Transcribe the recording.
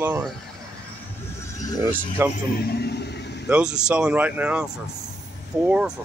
Those come from, those are selling right now for 4 for